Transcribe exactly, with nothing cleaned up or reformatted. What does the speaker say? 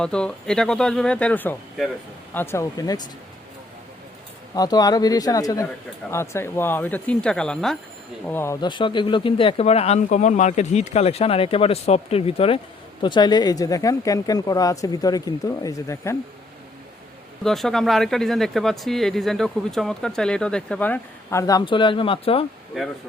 তো এটা কত আসবে ভাইয়া? তেরোশো। তেরোশো। আচ্ছা, ওকে, নেক্সট। তো আরও ভেরিয়েশন আছে। আরেকটা colour। আচ্ছা, ওয়াও, এটা তিনটা কালার না? ওয়াও, দর্শক, এগুলো কিন্তু একেবারে uncommon market hit collection আর একেবারে সফটের ভিতরে। তো চাইলে এই যে দেখেন, can can করা আছে ভিতরে কিন্তু, এই যে দেখেন। দর্শক, আমরা আরেকটা ডিজাইন দেখতে পাচ্ছি। এই ডিজাইনটাও খুবই চমৎকার, চাইলে এটাও দেখতে পারেন। আর দাম চলে আসবে মাত্র তেরোশো।